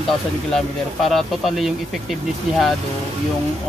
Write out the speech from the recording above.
1,000 km para totally yung effectiveness ni Hado, yung